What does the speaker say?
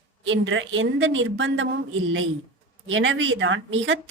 என்ற எந்த நிர்பந்தமும் இல்லை. எனவேதான் மிகத்.